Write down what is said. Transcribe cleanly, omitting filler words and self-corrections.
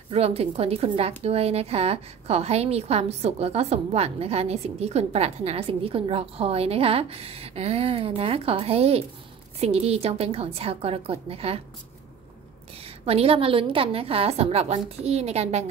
รวมถึงคนที่คุณรักด้วยนะคะ ขอให้มีความสุขแล้วก็สมหวังนะคะ ในสิ่งที่คุณปรารถนาสิ่งที่คุณรอคอยนะคะ นะขอให้ สิ่งดีๆจงเป็นของชาวกรกฎนะคะ วันนี้เรามาลุ้นกันนะคะสำหรับวันที่ในการแบ่ง